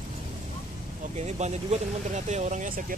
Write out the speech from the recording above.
Oke, ini banyak juga teman-teman ternyata ya orangnya. Saya kira.